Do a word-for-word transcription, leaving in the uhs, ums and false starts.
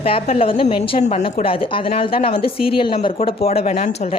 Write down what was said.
பேப்பரில் வந்து மென்ஷன் பண்ணக்கூடாது. அதனால தான் நான் வந்து சீரியல் நம்பர் கூட போட வேணான்னு சொல்கிறேன்.